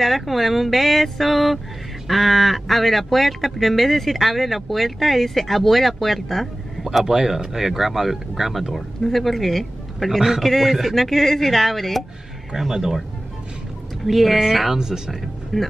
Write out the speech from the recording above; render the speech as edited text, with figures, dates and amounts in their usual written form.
Palabras como dame un beso, abre la puerta, pero en vez de decir abre la puerta, dice abuela puerta. Abuela, like a grandma door. No sé por qué, porque no quiere decir abre. Grandma door. Yeah. But it sounds the same. No.